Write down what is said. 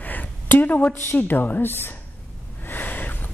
Do you know what she does?